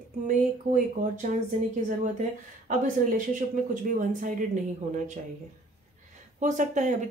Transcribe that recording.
में को एक और चांस देने की ज़रूरत है। अब इस रिलेशनशिप में कुछ भी वन साइडेड नहीं होना चाहिए। हो सकता है अभी।